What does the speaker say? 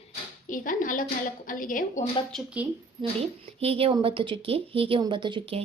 ಈಗ 4 4 ಅಲ್ಲಿಗೆ 9 ಚುಕ್ಕಿ ನೋಡಿ, ಹೀಗೆ 9 ಚುಕ್ಕಿ, ಹೀಗೆ 9 ಚುಕ್ಕಿ.